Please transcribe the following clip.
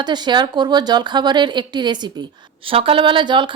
Share করব জলখাবারের একটি recipe. সকালবেলা জল।